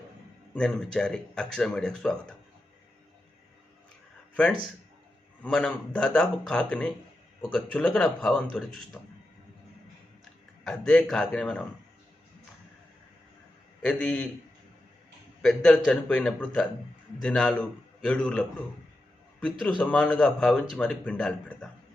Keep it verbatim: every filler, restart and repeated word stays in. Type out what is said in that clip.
నేను మిచారి, అక్షర మీడియాకు స్వాగతం. ఫ్రెండ్స్, మనం దాదాపు కాకిని ఒక చులకన భావంతో చూస్తాం. అదే కాకిని మనం ఇది పెద్దలు చనిపోయినప్పుడు త- దినాలు ఏడూర్లప్పుడు పితృ సమానుగా భావించి మరి పిండాలు పెడతాం.